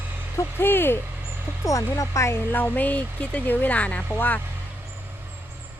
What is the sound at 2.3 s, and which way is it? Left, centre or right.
Speech, left.